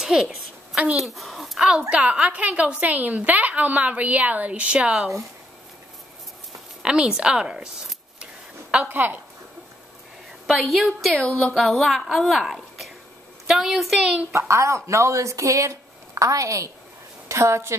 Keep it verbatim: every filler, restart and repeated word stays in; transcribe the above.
Tits. I mean, oh God, I can't go saying that on my reality show. That means udders. Okay. But you do look a lot alike. Don't you think? But I don't know this kid. I ain't touching.